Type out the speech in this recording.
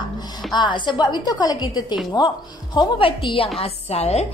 Ha, sebab itu kalau kita tengok homeopati yang asal.